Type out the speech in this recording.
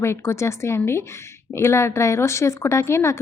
బయటకు వచ్చేస్తాయండి. ఇలా డ్రై రోస్ట్ చేసుకోవడానికి నాకు.